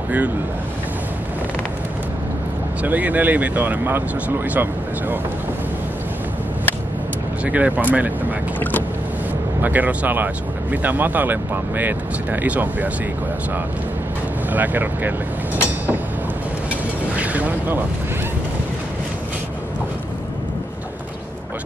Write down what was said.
Kyllä. Se olikin nelivitonen. Mä ajattelin, se olisi ollut iso, mutta ei se olekaan. Kyllä se kelpaa meille tämäkin. Mä kerron salaisuuden. Mitä matalempaan meet, sitä isompia siikoja saat. Älä kerro kellekään. Siellä on kala.